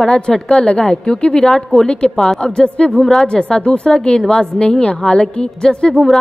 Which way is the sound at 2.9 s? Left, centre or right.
Centre.